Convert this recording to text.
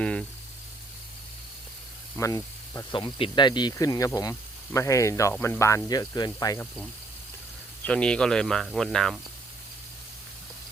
มันผสมติดได้ดีขึ้นครับผม ไม่ให้ดอกมันบานเยอะเกินไปครับผม ช่วงนี้ก็เลยมางดน้ำ